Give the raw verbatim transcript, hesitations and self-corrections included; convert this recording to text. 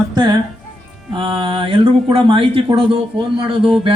ಮತ್ತೆ ಎಲ್ರಿಗೂ ಕೂಡ ಮಾಹಿತಿ ಕೊಡೋದು, ಫೋನ್ ಮಾಡೋದು.